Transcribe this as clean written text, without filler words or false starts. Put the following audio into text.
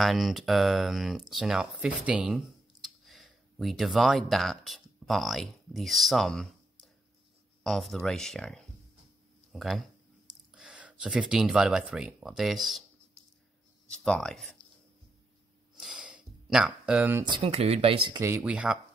And so now 15, we divide that by the sum of the ratio, okay? So 15 divided by 3, well, this is 5. Now, to conclude, basically, we have